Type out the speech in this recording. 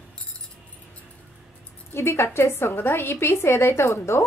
ఇది కట్ చేస్తాం కదా, ఈ పీస్ ఏదైతే ఉందో.